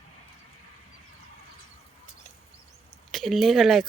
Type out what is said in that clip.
เขียนเลขอะไร